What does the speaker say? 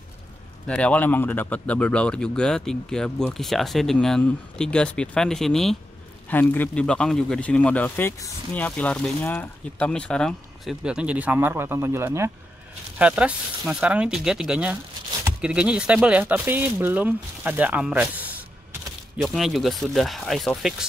Dari awal emang udah dapat double blower juga, 3 buah kisi AC dengan 3 speed fan di sini. Hand grip di belakang juga di sini model fix. Ini ya pilar B-nya hitam nih sekarang, seat beltnya jadi samar kelihatan tonjolannya. Headrest, nah sekarang ini tiga-tiganya stable ya, tapi belum ada armrest. Joknya juga sudah isofix.